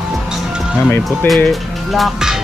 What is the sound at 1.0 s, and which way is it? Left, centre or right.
Speech, centre.